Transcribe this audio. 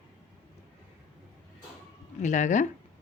ఇలాగా.